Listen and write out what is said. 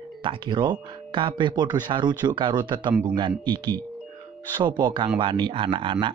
Tak kira kabeh padha sarujuk karo tetembungan iki. Sapa kang wani anak-anak?